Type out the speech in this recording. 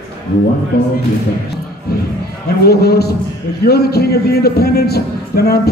One ball. And Warhorse, if you're the king of the independents, then I'm